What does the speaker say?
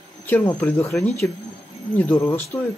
Термопредохранитель недорого стоит.